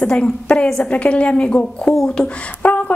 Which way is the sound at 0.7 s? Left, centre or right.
Left.